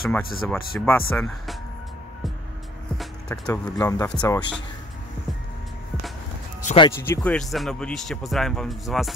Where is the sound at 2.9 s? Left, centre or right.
Centre.